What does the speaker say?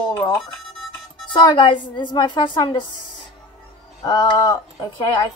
Rock. Sorry guys, this is my first time to... Okay, I